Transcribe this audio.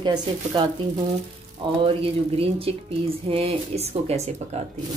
कैसे पकाती हूँ और ये जो ग्रीन चिक पीस हैं इसको कैसे पकाती हूँ।